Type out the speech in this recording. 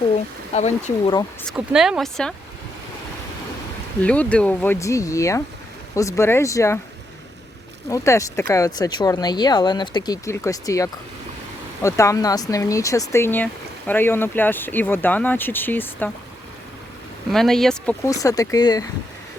Авантюру. Скупнемося. Люди у воді є. Узбережжя, ну, теж таке оце чорне є, але не в такій кількості, як отам на основній частині району пляж. І вода наче чиста. У мене є спокуса таки.